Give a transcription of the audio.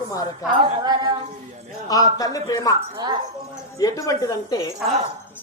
కుమారక, ఆ తల్లి ప్రేమ ఎటువంటిదంటే.